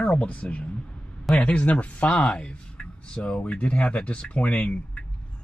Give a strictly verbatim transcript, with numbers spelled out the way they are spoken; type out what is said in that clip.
Terrible decision. I think this is number five. So we did have that disappointing.